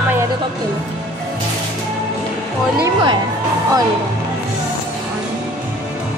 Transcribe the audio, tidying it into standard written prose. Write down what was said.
Ramai ada total. Oh, lima eh? Oh, lima.